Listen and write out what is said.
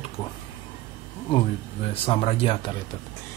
Ну, сам радиатор этот.